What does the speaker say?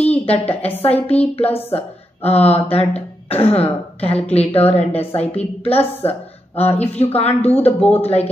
That SIP plus that calculator and SIP plus if you can't do the both, like